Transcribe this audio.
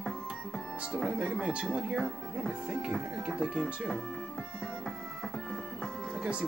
Still have Mega Man 2 on here? What am I thinking? I gotta get that game too. I gotta see.